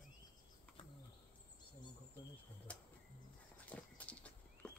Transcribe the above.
Man kommt da nicht runter.